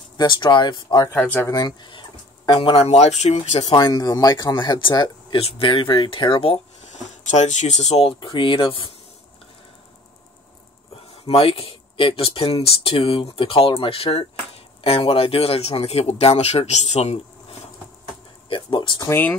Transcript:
This drive archives everything. And when I'm live streaming, because I find the mic on the headset is very, very terrible, so I just use this old Creative mic. It just pins to the collar of my shirt, and what I do is I just run the cable down the shirt just so it looks clean.